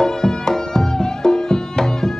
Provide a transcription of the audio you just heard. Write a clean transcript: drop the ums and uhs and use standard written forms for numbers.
(no speech)